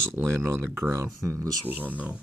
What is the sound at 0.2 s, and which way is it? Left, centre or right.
Speech, right.